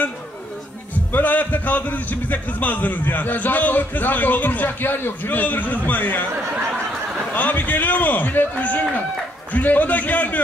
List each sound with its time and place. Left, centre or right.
1.1 s a man's voice: left
7.3 s a man's voice: left